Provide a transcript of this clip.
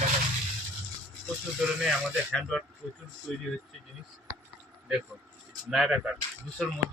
প্রচুর ধরনের আমাদের হ্যান্ডওয়ার্ক প্রচুর তৈরি হচ্ছে জিনিস। দেখুন, নায়রা কাট 200-র মধ্যে।